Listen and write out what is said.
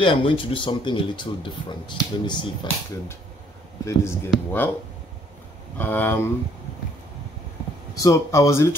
I'm going to do something a little different. Let me see if I could play this game well. So I was a little